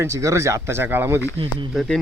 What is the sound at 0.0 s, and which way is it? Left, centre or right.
Speech, right.